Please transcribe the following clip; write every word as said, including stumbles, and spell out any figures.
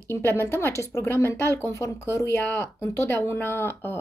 Implementăm acest program mental conform căruia întotdeauna